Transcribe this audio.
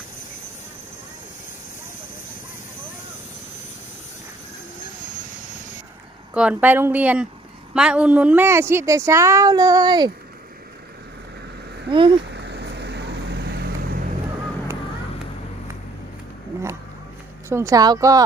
ก่อนไปโรงเรียน มาอุดหนุนแม่ชิแต่เช้าเลย นะคะ ช่วงเช้าก็